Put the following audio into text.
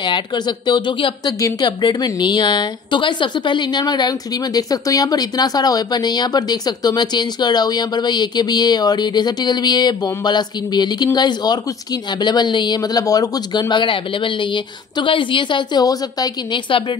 Add कर सकते हो, जो कि अब तक गेम के अपडेट में नहीं आया है। तो गाइस सबसे पहले Indian mark dragon 3 में देख सकते हो यहाँ पर इतना सारा वेपन है। यहाँ पर देख सकते हो मैं चेंज कर रहा हूँ, यहाँ पर भाई AK भी है और ये डेजर्ट ईगल भी है, बॉम्ब वाला स्किन भी है। लेकिन गाइस और कुछ स्किन अवेलेबल नहीं है, मतलब और कुछ गन वगैरह अवेलेबल नहीं है। तो गाइस ये शायद से हो सकता है कि नेक्स्ट अपडेट।